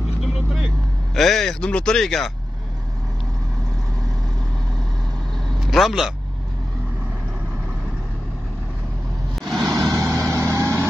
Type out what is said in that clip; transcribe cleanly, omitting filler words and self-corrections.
يخدم له طريق. إيه يخدم له طريقه. رملة.